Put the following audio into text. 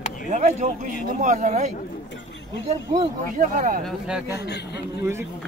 Yo'q, 900 nima arzon ay. Ko'tarib ko'r, go'shtini qara. O'zi.